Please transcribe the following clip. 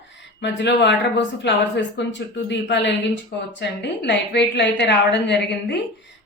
మధ్యలో వాటర్ పోసి ఫ్లవర్స్ వేసుకుని చుట్టూ దీపాలు వెలిగించుకోవచ్చండి. లైట్ వెయిట్లో అయితే రావడం జరిగింది.